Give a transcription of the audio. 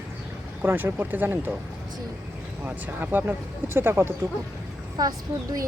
কোরআন শরীফ পড়তে জানেন তো? জি। ও আচ্ছা আপু, আপনার উচ্চতা কতটুকু? 5 ফুট 2।